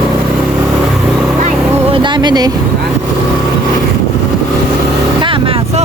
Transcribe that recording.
โอ้ยได้ไหมเด กล้ามาโซ่